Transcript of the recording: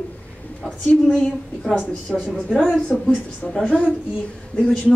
Активные, прекрасно во всем разбираются, быстро соображают и дают очень много.